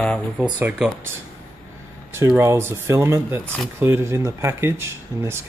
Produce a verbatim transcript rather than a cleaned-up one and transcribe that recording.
Uh, we've also got two rolls of filament that's included in the package. In this